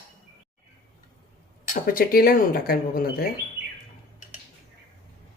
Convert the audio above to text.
അപ്പച്ചട്ടിയിലാണ് ഉണ്ടാക്കാൻ പോകുന്നത്.